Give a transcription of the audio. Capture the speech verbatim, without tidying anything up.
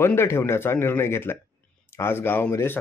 बंद ठेवण्याचा निर्णय घेतला. आज गावामध्ये.